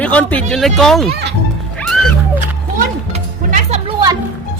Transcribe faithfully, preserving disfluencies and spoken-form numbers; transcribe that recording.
มีคนติดอยู่ในกรง คุณ คุณนักสำรวจ